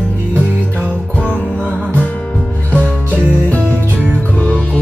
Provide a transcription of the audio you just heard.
一道光啊，借一句刻骨。